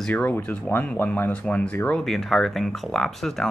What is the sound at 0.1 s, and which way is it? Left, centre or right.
Speech, left.